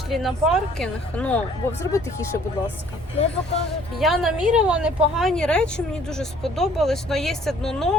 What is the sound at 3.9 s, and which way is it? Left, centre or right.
A woman's voice, centre.